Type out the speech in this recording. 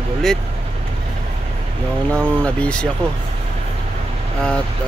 Ulit. Gawa nang nabisi ako. At